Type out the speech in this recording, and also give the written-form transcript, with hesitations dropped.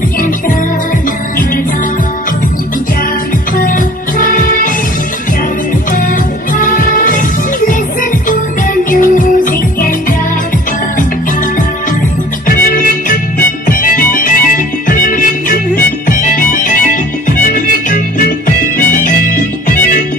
And turn around. Jump up high, jump up high. Listen to the music and jump up high.